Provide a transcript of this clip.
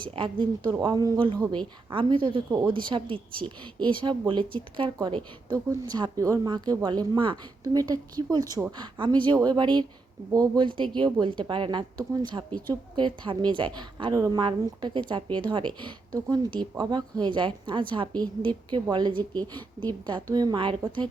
একদিন তোর অমঙ্গল হবে, আমি তোদেরকে অভিশাপ দিচ্ছি। এসব বলে চিৎকার করে। তখন ঝাঁপি ওর মাকে বলে, মা তুমি এটা কি বলছো? আমি যে ওই বাড়ির বউ বলতে গিয়েও বলতে পারে না। তখন ঝাঁপি চুপ করে থামিয়ে যায় আর ওর মার মুখটাকে চাপিয়ে ধরে। তখন দীপ অবাক হয়ে যায় আর ঝাঁপি দীপকে বলে যে কি, দীপদা তুমি মায়ের কথায়।